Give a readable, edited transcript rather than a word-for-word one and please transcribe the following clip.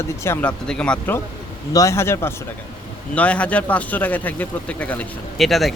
দিচ্ছি আমরা আপনাদেরকে মাত্র 9500 টাকায়। 9500 টাকায় থাকবে প্রত্যেকটা কালেকশন। এটা দেখেন।